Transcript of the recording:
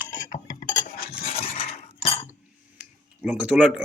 Long katulad.